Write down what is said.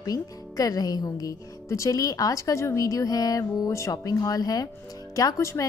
कर रहे होंगे। तो चलिए आज का जो वीडियो है वो शॉपिंग हॉल है। क्या कुछ मैंने